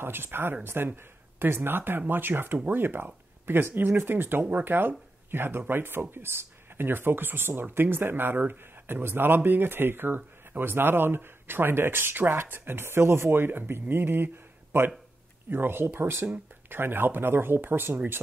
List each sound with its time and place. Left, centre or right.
0.0 s speech: right